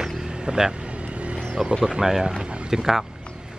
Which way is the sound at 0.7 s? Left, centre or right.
Right.